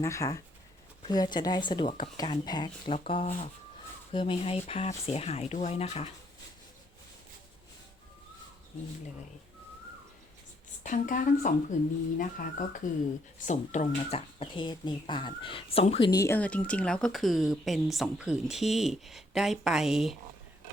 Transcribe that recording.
นะคะ เพื่อจะได้สะดวกกับการแพ็คแล้วก็เพื่อไม่ให้ภาพเสียหายด้วยนะคะ นี่เลย ทังก้าทั้งสองผืนนี้นะคะก็คือส่งตรงมาจากประเทศเนปาลสองผืนนี้จริงๆแล้วก็คือเป็นสองผืนที่ได้ไป